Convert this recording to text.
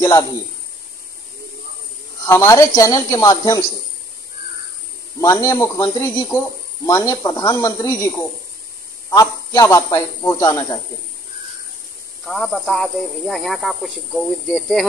जिला भी है। हमारे चैनल के माध्यम से माननीय मुख्यमंत्री जी को, माननीय प्रधानमंत्री जी को आप क्या बात पहुंचाना चाहते हैं? का बता दे भैया, यहाँ का कुछ गौ देते हो।